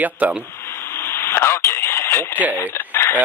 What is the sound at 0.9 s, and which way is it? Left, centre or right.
Radio, left.